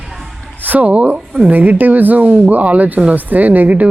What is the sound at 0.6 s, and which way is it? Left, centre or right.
A woman's voice, right.